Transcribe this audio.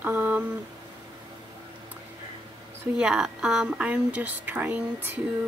So yeah, I'm just trying to